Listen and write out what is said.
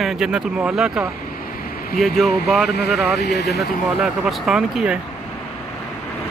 जन्नतुल मुअल्ला का ये जो बाढ़ नज़र आ रही है जन्नतुल मुअल्ला कब्रिस्तान की है।